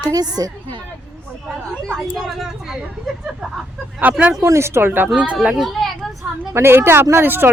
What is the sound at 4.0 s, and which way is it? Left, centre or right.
Speech, right.